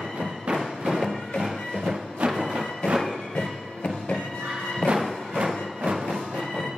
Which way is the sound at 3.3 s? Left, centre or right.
Left.